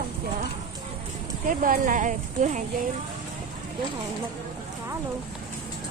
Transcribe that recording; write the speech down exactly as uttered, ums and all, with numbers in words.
Chợ. Cái bên là cửa hàng game, cửa hàng mực khóa luôn.